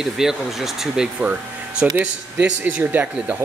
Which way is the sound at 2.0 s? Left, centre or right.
Right.